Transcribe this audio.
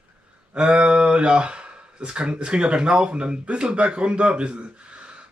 Ja, es ging ja bergauf und dann ein bisschen bergunter.